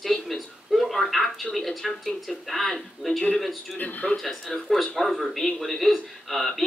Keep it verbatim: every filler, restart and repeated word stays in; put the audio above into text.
Statements or are actually attempting to ban legitimate student protests. And of course, Harvard being what it is, uh, being